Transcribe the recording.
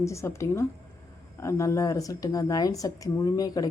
செஞ்சு சாப்பிட்டிங்கன்னா நல்ல ரிசல்ட்டுங்க. அந்த அயன் சக்தி முழுமையாக கிடைக்கும்.